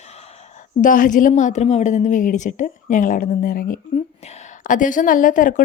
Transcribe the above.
ദാഹജലം മാത്രം അവിടെ നിന്ന് മേടിച്ചിട്ട് ഞങ്ങളവിടെ നിന്ന് ഇറങ്ങി. അത്യാവശ്യം നല്ല തിരക്കുള്ള.